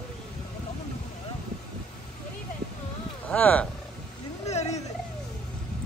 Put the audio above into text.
ஆ. இன்னும் எரியுது.